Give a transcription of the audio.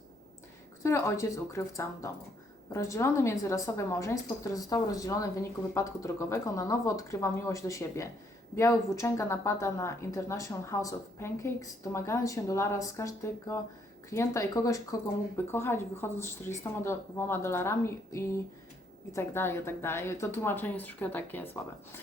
Które ojciec ukrył w całym domu. Rozdzielone międzyrasowe małżeństwo, które zostało rozdzielone w wyniku wypadku drogowego, na nowo odkrywa miłość do siebie. Biały włóczęga napada na International House of Pancakes, domagając się dolara z każdego klienta i kogoś, kogo mógłby kochać, wychodząc z 42 dolarami i tak dalej, i tak dalej. To tłumaczenie jest troszkę takie słabe.